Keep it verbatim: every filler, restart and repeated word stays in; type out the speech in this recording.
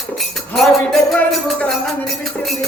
ఆ బిడ్డకు ఐదు బుక్కలు అన్నం తినిపించింది.